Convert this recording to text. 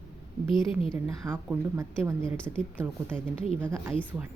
ಬೇರೆ ನೀರನ್ನು ಹಾಕ್ಕೊಂಡು ಮತ್ತೆ ಒಂದೆರಡು ಸತಿ ತೊಳ್ಕೊತಾ ಇದ್ದೀನಿ ರೀ. ಇವಾಗ ಐಸ್ ವಾಟರ್.